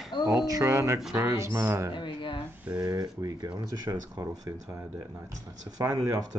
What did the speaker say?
Ultra Necrozma. Nice. There we go. There we go. I wanted to show this card off the entire day at night tonight. So finally, after